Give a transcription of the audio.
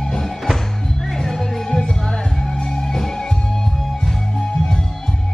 I remember he was a lot of.